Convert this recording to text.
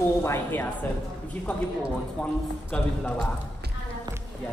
Four-way here, so if you've got your boards, one's going lower. Yeah.